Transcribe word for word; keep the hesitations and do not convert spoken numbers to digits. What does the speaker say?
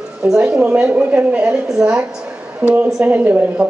In solchen Momenten können wir ehrlich gesagt nur unsere Hände über dem Kopf.